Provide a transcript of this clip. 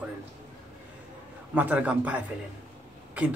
করেন, মাথার ঘাম পায়ে ফেলেন, কিন্তু।